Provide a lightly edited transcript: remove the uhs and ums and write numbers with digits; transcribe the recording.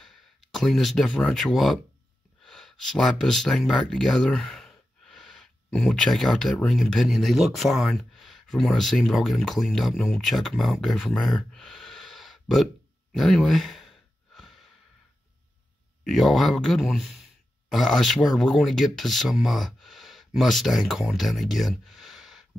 Clean this differential up. Slap this thing back together. And we'll check out that ring and pinion. They look fine from what I've seen, but I'll get them cleaned up and then we'll check them out and go from there. But anyway, y'all have a good one. I swear we're going to get to some Mustang content again.